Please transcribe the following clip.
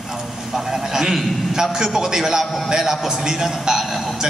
เอาผมก่อนแล้วกันนะครับ อืม ครับ คือปกติเวลาผมได้รับบทซีรีส์เรื่องต่างๆเนี่ยผมจะ